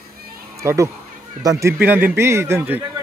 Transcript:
లడ్డు దాన్ని తింపి నన్ను తింపి ఇదని చెయ్యి.